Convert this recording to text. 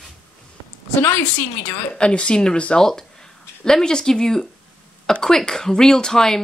So now you've seen me do it and you've seen the result, let me just give you a quick real-time